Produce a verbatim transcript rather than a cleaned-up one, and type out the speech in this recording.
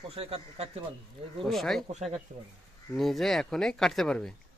কষাই কাট- কাটতে পারবে এই গরু। কষাই? কষাই কাটতে পারবে। নিজে এখনই কাটতে পারবে।